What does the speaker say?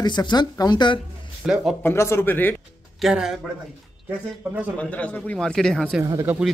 Reception counter और 1500 रुपये rate कह रहा है बड़े भाई, कैसे 1500 रुपये? पूरी मार्केट है यहाँ से यहाँ तक पूरी।